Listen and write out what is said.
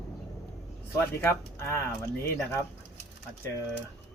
สวัสดีครับวันนี้นะครับ มาเจอ